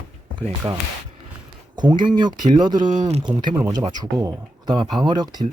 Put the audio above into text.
그러니까 공격력 딜러들은 공템을 먼저 맞추고, 그 다음에 방어력